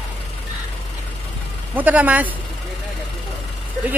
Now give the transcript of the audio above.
Muter ta, Mas? Iki.